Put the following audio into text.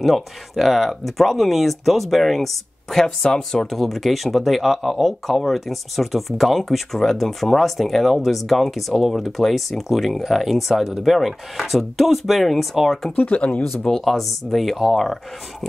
No, the problem is those bearings have some sort of lubrication, but they are all covered in some sort of gunk which prevent them from rusting, and all this gunk is all over the place, including inside of the bearing. So those bearings are completely unusable as they are.